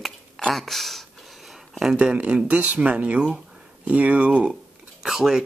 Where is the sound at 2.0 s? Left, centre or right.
Right.